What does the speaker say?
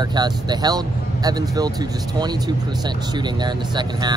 Bearcats, they held Evansville to just 22% shooting there in the second half.